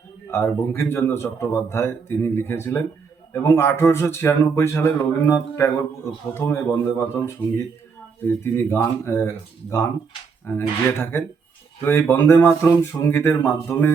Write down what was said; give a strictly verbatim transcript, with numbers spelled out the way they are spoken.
আর বঙ্কিমচন্দ্র চট্টোপাধ্যায় তিনি লিখেছিলেন এবং আঠেরোশো ছিয়ানব্বই সালে রবীন্দ্রনাথ ট্যাগোর প্রথম এই বন্দে মাতরম সঙ্গীত তিনি গান গান গেয়ে থাকেন। তো এই বন্দে মাতরম সঙ্গীতের মাধ্যমে।